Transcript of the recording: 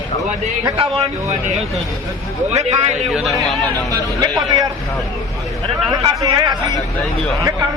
51, 61, 71, 81, 81, 91.